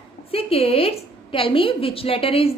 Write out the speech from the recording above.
See kids, tell me which letter is